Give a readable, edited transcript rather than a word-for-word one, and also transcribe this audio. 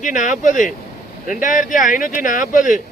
40, 2540.